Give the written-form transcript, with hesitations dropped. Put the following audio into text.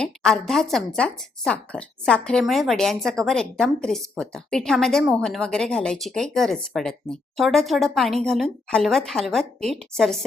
अर्धा चमचाच साखर. साखरेमुळे वड्यांचं कवर एकदम क्रिस्प होतं. पिठामध्ये मोहन वगैरे घालायची काही गरज पडत नाही. थोडं थोडं पाणी घालून हलवत हलवत पीठ.